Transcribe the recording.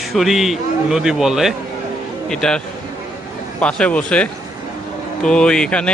নদী বলে, এটার পাশে বসে। তো এখানে।